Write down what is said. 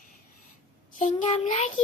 Yengemler.